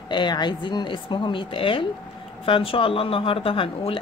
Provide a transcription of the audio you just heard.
عايزين اسمهم يتقال. فإن شاء الله النهاردة هنقول.